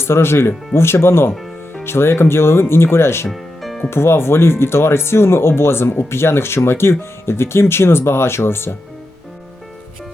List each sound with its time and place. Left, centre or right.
0.0 s speech: left
3.2 s music: centre
3.8 s speech: left